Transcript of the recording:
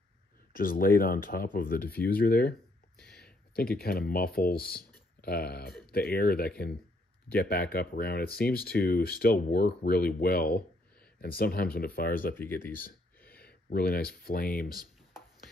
Just laid on top of the diffuser there. I think it kind of muffles the air that can get back up around. It seems to still work really well. And sometimes when it fires up, you get these really nice flames.